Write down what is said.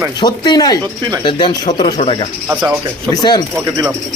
সত্যি নাই? সত্যি নাই। দেন 1700 টাকা। আচ্ছা, ওকে। দিছেন? ওকে, দিলাম।